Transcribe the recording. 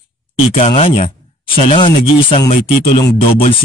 Ika nga niya, siya lang ang nag-iisang may titulong double.